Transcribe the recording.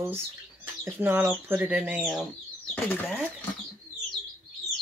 If not, I'll put it in a kitty bag.